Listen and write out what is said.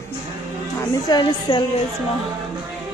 हामी चाहिँ अहिले सेल्भेजमा।